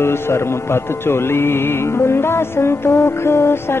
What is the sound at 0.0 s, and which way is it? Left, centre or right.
Music, left.